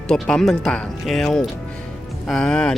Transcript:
ตัวปั๊มต่างๆ L R.